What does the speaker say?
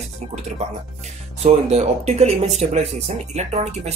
கொடுத்துருப்பாங்க. So இந்த optical image stabilisation electronic image